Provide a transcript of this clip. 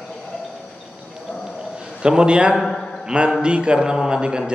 Kemudian mandi karena memandikan.